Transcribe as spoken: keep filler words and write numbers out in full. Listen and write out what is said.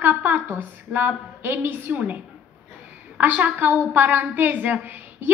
Patos, la emisiune. Așa ca o paranteză,